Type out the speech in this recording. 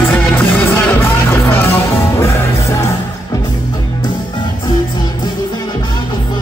Two turntables and a microphone.